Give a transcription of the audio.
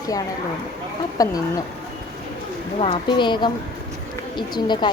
ആണല്ലോ എന്ന്. അപ്പം നിന്നു. വാപ്പി വേഗം ഇച്ചുവിന്റെ കൈ.